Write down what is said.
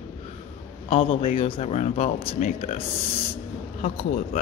All the Legos that were involved to make this. How cool is that?